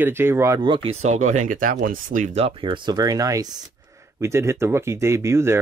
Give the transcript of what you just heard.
Get a J-Rod rookie, so I'll go ahead and get that one sleeved up here. So very nice. We did hit the rookie debut there.